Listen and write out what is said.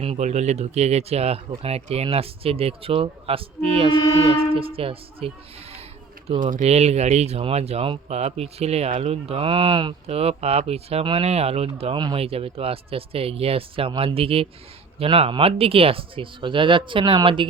বলডলে ঢুকিয়ে গেছে। ওখানে ট্রেন আসছে দেখছো, আস্তে আস্তে আস্তে আস্তে আস্তে। তো রেলগাড়ি ঝমাঝম, পা পিছলে আলুর দম। তো পা পিছা মানে আলুর দম হয়ে যাবে। তো আস্তে আস্তে এগিয়ে আসছে আমার দিকে, যেন আমার দিকে আসছে, সোজা যাচ্ছে না আমার দিকে।